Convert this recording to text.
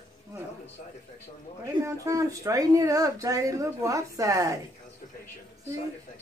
Wait a minute, I'm trying to straighten it up, Jada. Look lopsided. See?